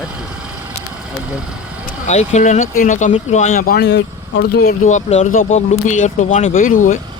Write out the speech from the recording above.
આઈ ખેલે નથી, નકર મિત્રો અહીંયા પાણી અડધું અડધું, આપણે અડધો પગ ડૂબી એટલું પાણી ભર્યું હોય.